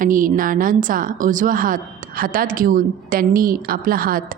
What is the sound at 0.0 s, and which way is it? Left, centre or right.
A woman's voice, right.